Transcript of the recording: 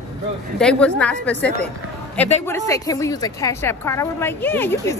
They was not specific. If they would have said, can we use a Cash App card? I would be like, yeah, you can.